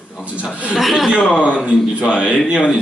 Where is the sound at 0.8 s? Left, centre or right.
Centre.